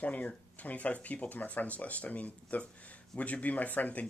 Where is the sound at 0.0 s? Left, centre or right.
Left.